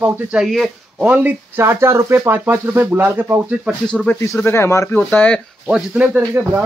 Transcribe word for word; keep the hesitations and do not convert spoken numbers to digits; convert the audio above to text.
Pouches चाहिए, only चार चार रुपए, पांच पांच रुपए गुलाल के पाउचेज, पच्चीस रुपए, तीस रुपए का M R P होता है। और जितने भी तरह के ब्रांड।